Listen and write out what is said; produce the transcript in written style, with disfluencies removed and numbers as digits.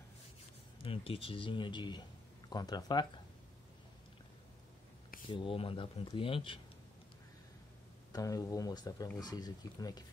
Um kitzinho de contrafaca que eu vou mandar para um cliente. Então eu vou mostrar para vocês aqui como é que